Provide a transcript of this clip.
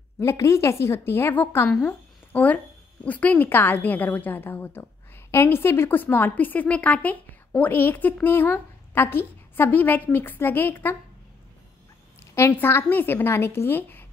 लकड़ी जैसी होती है वो कम हो और उसको निकाल दें अगर वो ज़्यादा हो तो। एंड इसे बिल्कुल स्मॉल पीसेस में काटें और एक जितने हों ताकि सभी वेज मिक्स लगे एकदम। एंड साथ में इसे बनाने के लिए।